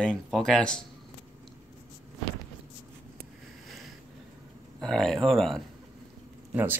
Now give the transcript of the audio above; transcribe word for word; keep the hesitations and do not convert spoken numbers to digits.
Thing, focus. Alright, hold on. No, it's